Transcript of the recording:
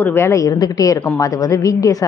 ஒரு வேலை இருந்துக்கிட்டே இருக்கும். அது வந்து வீக் டேஸாக.